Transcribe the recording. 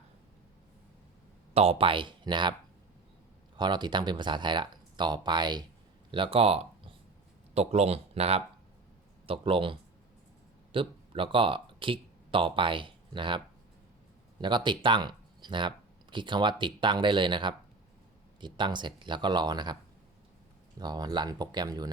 ต่อไปนะครับ พอเราติดตั้งเป็นภาษาไทยละต่อไป แล้วก็ ตกลงนะครับ ตกลง ตึ๊บแล้วก็คลิกต่อไปนะครับ แล้วก็ติดตั้งนะครับ คลิกคำว่าติดตั้งได้เลยนะครับ ติดตั้งเสร็จแล้วก็รอนะครับ รอรันโปรแกรมอยู่นะ